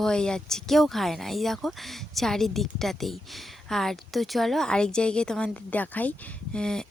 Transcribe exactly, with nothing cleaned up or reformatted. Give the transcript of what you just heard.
হয়ে যাচ্ছে, কেউ খায় না। এই দেখো চারিদিকটাতেই। আর তো চলো আরেক জায়গায় তোমাদের দেখাই।